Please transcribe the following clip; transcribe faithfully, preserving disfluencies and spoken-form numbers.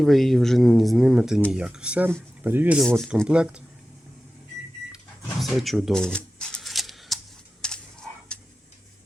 Ви її вже не знімете ніяк. Все, перевірив, от комплект. Все чудово.